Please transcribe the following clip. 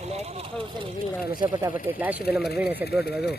અને આટલું ખડું છે ને વીણ લેવાનું છે ફટાફટ. એટલે આશુબેન અમારે વીણે છે દોડવા જો.